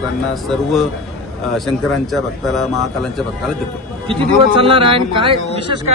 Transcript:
लोकांना, सर्व शंकरांच्या भक्ताला, महाकालांच्या भक्ताला देतो. किती दिवस चालणार आहे आणि काय विशेष काय?